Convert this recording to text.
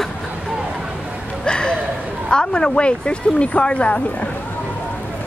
I'm gonna wait. There's too many cars out here.